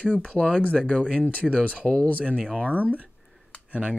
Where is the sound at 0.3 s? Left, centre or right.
Left.